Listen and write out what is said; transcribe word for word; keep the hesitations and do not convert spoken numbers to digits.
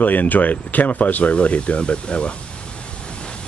Really enjoy it. Camouflage is what I really hate doing, but oh well.